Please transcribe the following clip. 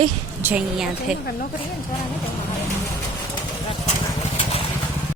જઈએ અહીંયાથી. નોકરી.